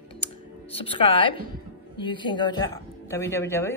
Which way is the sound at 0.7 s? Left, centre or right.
Centre.